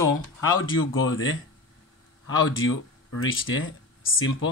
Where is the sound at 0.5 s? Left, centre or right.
Left.